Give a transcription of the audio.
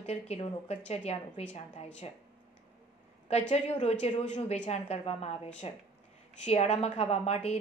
કિલોનું કચરિયાનું વેચાણ થાય છે. કચરિયું રોજે રોજનું વેચાણ કરવામાં આવે છે. શિયાળામાં ખાવા માટે.